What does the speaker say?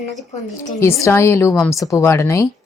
ఇశ్రాయేలు వంశపు వాడనై.